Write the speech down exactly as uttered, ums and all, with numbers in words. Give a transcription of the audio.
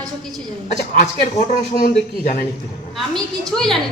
এসব কিছু জানি না। আচ্ছা, আজকের ঘটনা সম্বন্ধে কি জানেন একটু জানান। আমি কিছুই জানি না।